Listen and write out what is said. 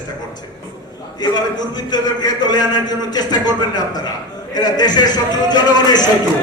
করছে। এভাবে দুর্বৃত্তদেরকে দলে আনার জন্য চেষ্টা করবেন না আপনারা। এরা দেশের শত্রু, জনগণের শত্রু।